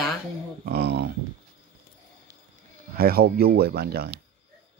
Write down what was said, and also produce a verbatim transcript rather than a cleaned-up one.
អូ ហើយហូបយូរហើយបានចឹង?